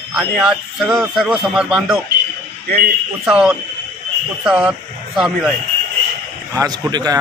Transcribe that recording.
आणि आज सर्व समाज बांधव हे उत्साहात सामील आहे. आज कुठे काय?